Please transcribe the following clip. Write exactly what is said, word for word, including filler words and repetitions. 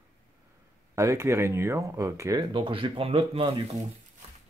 Avec les rainures, ok. Donc je vais prendre l'autre main du coup.